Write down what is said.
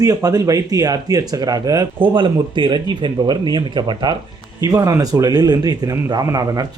புதிய பதில் வைத்திய அத்தியட்சகராக கோபாலமூர்த்தி ரஜீவ் என்பவர் நியமிக்கப்பட்டார். இவ்வாறான சூழலில் இன்றைய தினம் ராமநாதன்.